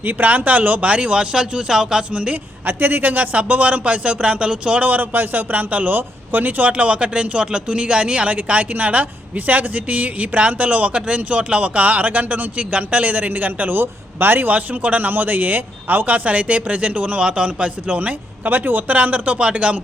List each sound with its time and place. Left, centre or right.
0.0 s a man's voice: right
0.9 s speech: right
2.3 s speech: right
4.8 s a man's voice: right
6.7 s speech: right
8.4 s speech: right
15.1 s speech: right
17.2 s speech: right
18.5 s a man's voice: right
19.4 s speech: right